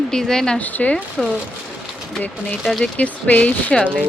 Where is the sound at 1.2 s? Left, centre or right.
Centre.